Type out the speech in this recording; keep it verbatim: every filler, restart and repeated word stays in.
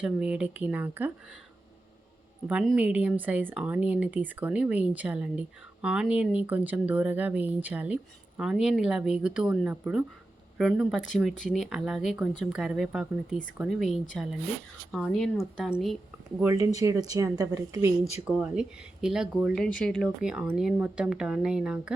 వేడెక్కినాక one medium size ఆనియన్ని తీసుకొని వేయించాలండి. ఆనియన్ని కొంచెం దూరగా వేయించాలి. ఆనియన్ ఇలా వేగుతూ ఉన్నప్పుడు రెండు పచ్చిమిర్చిని అలాగే కొంచెం కరివేపాకుని తీసుకొని వేయించాలండి. ఆనియన్ మొత్తాన్ని గోల్డెన్ షేడ్ వచ్చేంతవరకు వేయించుకోవాలి. ఇలా గోల్డెన్ షేడ్లోకి ఆనియన్ మొత్తం టర్న్ అయినాక.